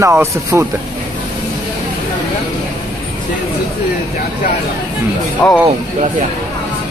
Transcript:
Food. Oh, gracias.